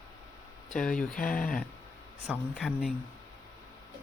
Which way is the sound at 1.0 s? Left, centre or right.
Left.